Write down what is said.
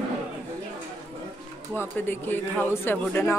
वहाँ पे देखिए एक हाउस है, वुडन।